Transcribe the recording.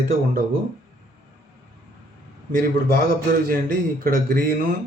అయితే ఉండవు. మీరు ఇప్పుడు బాగా అబ్జర్వ్ చేయండి, ఇక్కడ గ్రీను.